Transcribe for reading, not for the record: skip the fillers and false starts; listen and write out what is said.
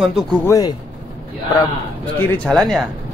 Tugu gue. Ya, kiri jalan ya?